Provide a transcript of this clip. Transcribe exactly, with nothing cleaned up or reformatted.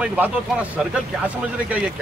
एक बात बताओ, तुम्हारा सर्कल क्या समझ रहे क्या ये?